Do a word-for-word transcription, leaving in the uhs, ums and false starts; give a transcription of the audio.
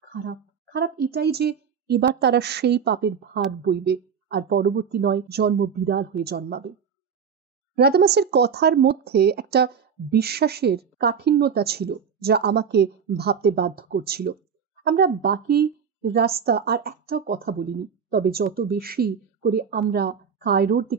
খারাপ খারাপ এটাই যে এবার তারা সেই পাপের ভার বইবে আর পরবর্তী নয় জন্ম বিড়াল হয়ে জন্মাবে। রাদামাসের কথার মধ্যে একটা বিশ্বাসের কাঠিন্যতা ছিল যা আমাকে ভাবতে বাধ্য করছিল। আমরা বাকি রাস্তা আর একটাও কথা বলিনি, তবে যত বেশি করে আমরা কায়রোর দিকে।